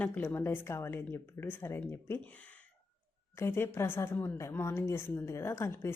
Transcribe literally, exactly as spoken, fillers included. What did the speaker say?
నాకు lemon rice కావాలి అని చెప్పాడు. సరే అని చెప్పి అయితే ప్రసాదం ఉండే మార్నింగ్ చేసింది ఉంది కదా, కలిపేసి.